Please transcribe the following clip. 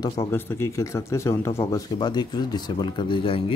Of अगस्त तक ही खेल सकते हैं। 7 ऑफ अगस्त के बाद ये क्विज डिसेबल कर दी जाएंगी।